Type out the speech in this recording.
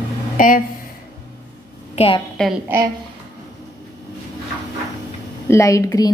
F, capital F, light green.